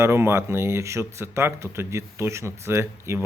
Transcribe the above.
Ароматний. Якщо це так, то тоді точно це.